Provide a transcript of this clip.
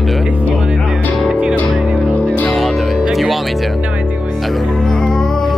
Do it? If you want to do it. If you don't want to do it, I'll do it. No, I'll do it. If you want me to. No, I do want you to. Okay.